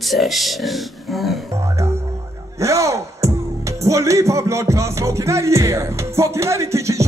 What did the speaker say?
Session. Yo, whole heap of blood clot smoking at the air. Fucking at the kitchen.